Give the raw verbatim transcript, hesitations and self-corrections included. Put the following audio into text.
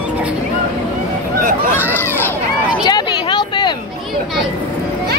Debbie, help him!